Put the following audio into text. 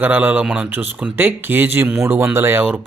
నగరాలలో మనం చూసుకుంటే కేజీ 350 రూపాయలు.